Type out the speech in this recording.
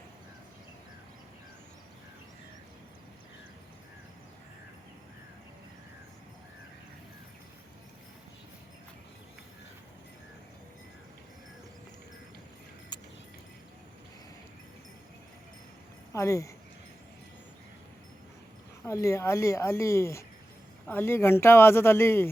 आली आली आली आली आली, घंटा वाजत आली.